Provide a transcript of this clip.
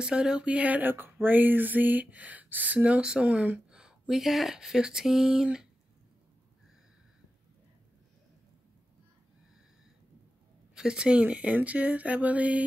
Minnesota, we had a crazy snowstorm. We got 15 inches, I believe.